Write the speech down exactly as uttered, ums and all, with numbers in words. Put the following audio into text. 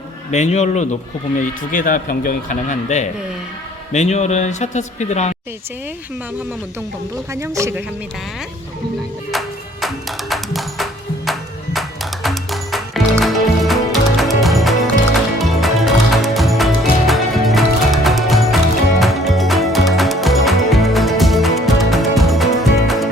매뉴얼로 놓고 보면 이 두 개 다 변경이 가능한데 네. 매뉴얼은 셔터 스피드랑 이제 한마음 한몸 운동본부 환영식을 합니다.